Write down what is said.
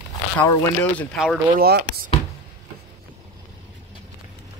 Power windows and power door locks.